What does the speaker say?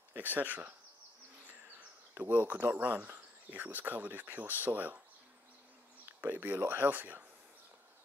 Etc. The world could not run if it was covered with pure soil, but it'd be a lot healthier.